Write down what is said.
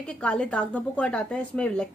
कि काले दाग धब्बों को हटाते हैं। इसमें।